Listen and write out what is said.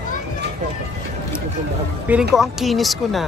Feeling ko ang kinis ko na.